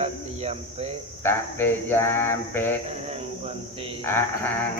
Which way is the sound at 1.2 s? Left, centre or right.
Centre.